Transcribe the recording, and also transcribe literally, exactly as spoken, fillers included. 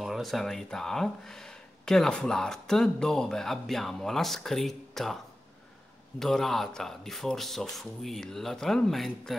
Rarità, che è la full art, dove abbiamo la scritta dorata di Force of Will lateralmente.